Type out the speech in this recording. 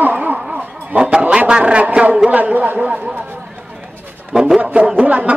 Memperlebar keunggulan, membuat keunggulan.